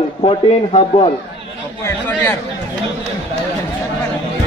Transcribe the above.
14 half ball.